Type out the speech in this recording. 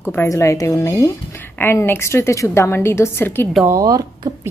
ప్రైస్లో అయితే ఉన్నాయి. అండ్ నెక్స్ట్ అయితే చూద్దామండి. ఇది వచ్చేసరికి డార్క్.